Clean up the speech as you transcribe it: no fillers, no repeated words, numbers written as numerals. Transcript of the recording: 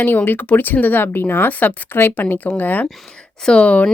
உங்களுக்கு பிடிச்சிருந்தது அப்படின்னா சப்ஸ்கிரைப் பண்ணிக்கோங்க. ஸோ.